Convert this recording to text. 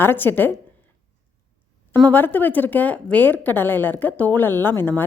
அரைச்சிட்டு நம்ம வறுத்து வச்சுருக்க வேர்க்கடலையில் இருக்க தோலெல்லாம் இந்த மாதிரி.